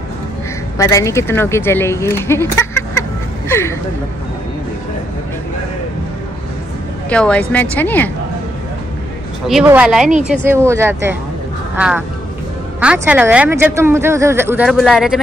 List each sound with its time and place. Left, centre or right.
0.7 s speech: centre
7.1 s speech: centre
9.5 s speech: centre